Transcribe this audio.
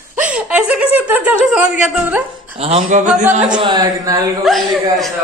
ऐसे कैसे इतना जल्दी समझ गया तुमने? हमको अभी दिमाग में आया कि नारियल का लेके आया।